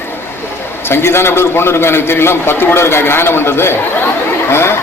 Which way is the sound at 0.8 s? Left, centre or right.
Left.